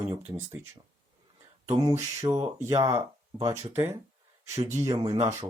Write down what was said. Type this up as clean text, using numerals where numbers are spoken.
Оптимістично. Тому що я бачу те, що діями нашого